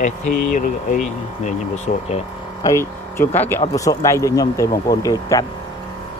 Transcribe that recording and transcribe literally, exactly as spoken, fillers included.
S T ឬអីនេះខ្ញុំប្រសក់ចេះហើយជួនកាលគេអត់ប្រសក់ដៃដូចខ្ញុំទេបងប្អូនគេកាត់។